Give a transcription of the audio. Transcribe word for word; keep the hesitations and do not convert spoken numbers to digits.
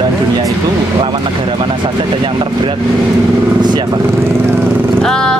Dunia itu lawan negara mana saja dan yang terberat siapa? Uh,